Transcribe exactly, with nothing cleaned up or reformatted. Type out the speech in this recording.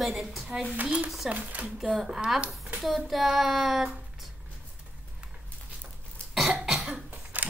Minute, I need something uh, after that.